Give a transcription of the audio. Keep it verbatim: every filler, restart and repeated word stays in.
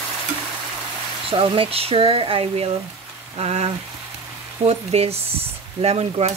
So I'll make sure I will uh, put this lemongrass.